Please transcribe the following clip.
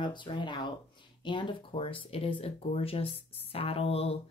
Rubs right out. And of course, it is a gorgeous saddle.